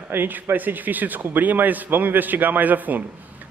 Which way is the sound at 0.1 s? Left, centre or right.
Right.